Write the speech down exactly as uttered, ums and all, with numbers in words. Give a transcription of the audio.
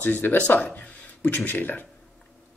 Acizdir və sair. Bu kimi şeylər.